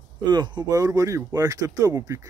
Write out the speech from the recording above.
Da, o mai urmărim, mai așteptăm un pic.